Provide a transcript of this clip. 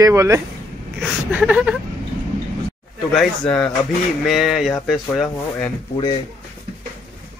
ये बोले। तो गाइज अभी मैं यहाँ पे सोया हुआ हूँ एंड पूरे।